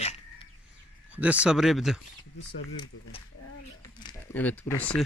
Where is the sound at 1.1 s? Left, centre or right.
Centre.